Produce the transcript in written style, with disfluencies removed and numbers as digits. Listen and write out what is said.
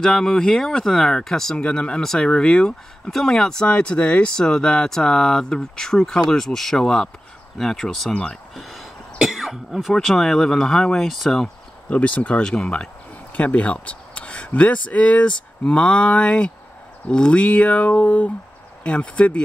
Damu here with another custom Gundam MSI review. I'm filming outside today so that the true colors will show up, natural sunlight. Unfortunately, I live on the highway, so there'll be some cars going by. Can't be helped. This is my Leo Amphibia.